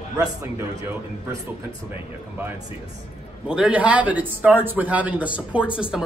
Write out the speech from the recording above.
Wrestling Dojo in Bristol, Pennsylvania. Come by and see us. Well, there you have it. It starts with having the support system.